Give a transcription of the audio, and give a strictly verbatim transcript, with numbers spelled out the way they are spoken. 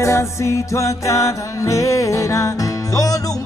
Pedacito a cada nena, solo un